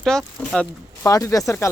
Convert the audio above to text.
একটা পার্টি ড্রেসের।